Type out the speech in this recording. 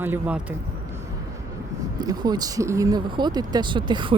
Малювати. Хоч і не виходить те, що ти хочеш.